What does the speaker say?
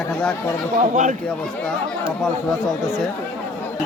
দেখা যাক পরবর্তী কি অবস্থা, কপাল খোলা চলতেছে।